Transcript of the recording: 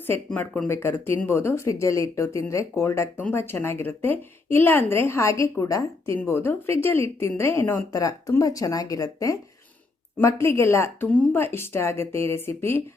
Set ಮಾಡ್ಕೊಂಡು ಬೇಕಾದ್ರೂ ತಿನ್ಬೋದು. ಫ್ರಿಜ್ಜಲ್ಲಿ ಇಟ್ಟು ತಿಂದರೆ ಕೋಲ್ಡಾಗಿ ತುಂಬ ಚೆನ್ನಾಗಿರುತ್ತೆ. ಇಲ್ಲ ಅಂದರೆ ಹಾಗೆ ಕೂಡ ತಿನ್ಬೋದು. ಫ್ರಿಜ್ಜಲ್ಲಿ ಇಟ್ಟು ತಿಂದರೆ ಏನೋ ಒಂಥರ ತುಂಬ ಚೆನ್ನಾಗಿರುತ್ತೆ. ಮಕ್ಕಳಿಗೆಲ್ಲ ತುಂಬ ಇಷ್ಟ ಆಗುತ್ತೆ ಈ ರೆಸಿಪಿ.